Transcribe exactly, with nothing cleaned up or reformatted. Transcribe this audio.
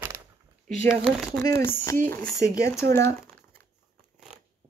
J'ai retrouvé aussi ces gâteaux-là.